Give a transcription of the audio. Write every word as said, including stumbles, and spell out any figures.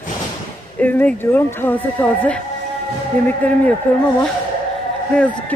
Evime gidiyorum. Taze taze yemeklerimi yapıyorum ama ne yazık ki.